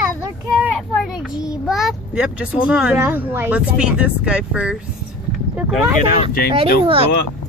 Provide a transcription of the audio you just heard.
Another carrot for the zebra. Yep, just hold on. Let's feed this guy first. Don't get out, James. Ready? Don't go up.